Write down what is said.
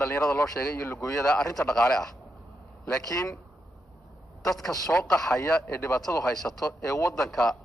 Dhalinyarada loo sheegay iyo lugooyada arrinta dhaqaale ah, laakiin dadka soo qaxaya ee dhibaatadu haysato ee waddanka.